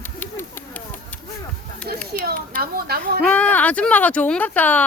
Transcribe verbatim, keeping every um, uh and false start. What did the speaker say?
스시요. 나무 나무 와, 아줌마가 좋은갑다.